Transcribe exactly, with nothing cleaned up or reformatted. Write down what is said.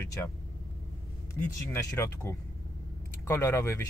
Życia. Licznik na środku, kolorowy.